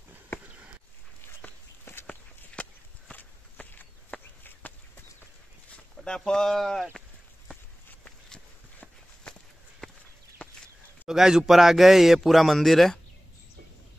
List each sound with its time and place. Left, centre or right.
2.0 s walk: centre
5.9 s speech: centre
9.8 s clip-clop: centre
11.1 s speech: centre